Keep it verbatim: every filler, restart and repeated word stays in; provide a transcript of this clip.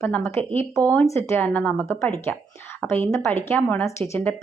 അപ്പം നമുക്ക് ഈ പോയിൻറ്റ്സ് ഇട്ട് തന്നെ നമുക്ക് പഠിക്കാം. അപ്പോൾ ഇന്ന് പഠിക്കാൻ പോണ സ്റ്റിച്ചിന്റെ.